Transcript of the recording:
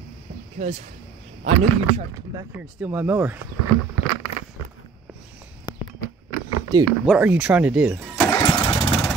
Because I knew you'd try to come back here and steal my mower. Dude, what are you trying to do?